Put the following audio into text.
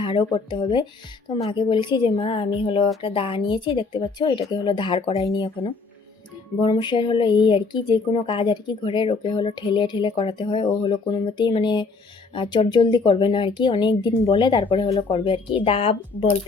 ধারও করতে হবে। তো মাকে বলেছি যে মা আমি হলো একটা দা নিয়েছি, দেখতে পাচ্ছ, এটাকে হলো ধার করাইনি এখনও। বড়মশাইয়ের হলো এই আর কি, যে কোনো কাজ আর কি ঘরের ওকে হলো ঠেলে ঠেলে করাতে হয়। ও হলো কোনো মতেই মানে চটজলদি করবে না আর কি, অনেক দিন বলে তারপরে হলো করবে আর কি। দা বলতে।